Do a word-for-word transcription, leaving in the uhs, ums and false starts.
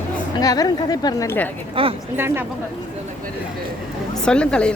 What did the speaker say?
அங்கே அவரும் கதைப்பார் நல்ல. ஆ. இந்தாண்டா. சொல்லுங்களேன்.